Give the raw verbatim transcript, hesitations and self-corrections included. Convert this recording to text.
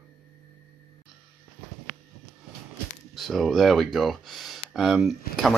So there we go. Um, camera.